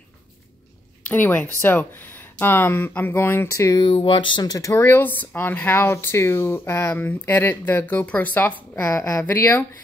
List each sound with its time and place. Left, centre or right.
1.0 s speech: left
4.8 s speech: left
8.9 s speech: left
9.2 s speech: left